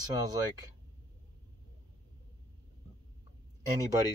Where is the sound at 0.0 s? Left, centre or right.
Centre.